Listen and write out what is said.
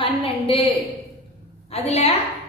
12. அதுல